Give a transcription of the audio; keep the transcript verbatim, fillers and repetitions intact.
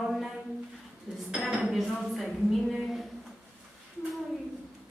Rolnej, sprawy bieżące gminy. No i